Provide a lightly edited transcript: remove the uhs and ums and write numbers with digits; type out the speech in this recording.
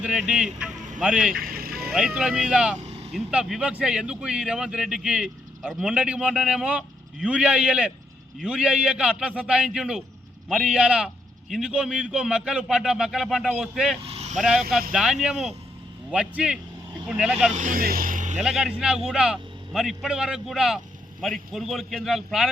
రెడ్డి మరి రైతుల మీద ఇంత వివక్ష ఎందుకు ఈ రేవంత్ రెడ్డికి? మొన్నటికి మొన్ననేమో యూరియా ఇయ్యలే, యూరియా ఇయ్యక అట్లా సతాయించిండు. మరి ఇవాళ కిందికో మీదికో మక్కల పంట వస్తే మరి ఆ యొక్క ధాన్యము వచ్చి ఇప్పుడు నెల గడుస్తుంది. నెల గడిచినా కూడా మరి ఇప్పటి వరకు కూడా మరి కొనుగోలు కేంద్రాలు.